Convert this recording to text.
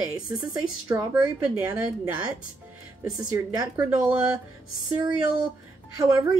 This is a strawberry banana nut. This is your nut granola cereal. However